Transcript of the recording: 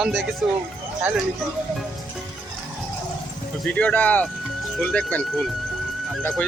কিছু খাইলে নাকি? ভিডিওটা ফুল দেখবেন, ফুল। আমরা কই।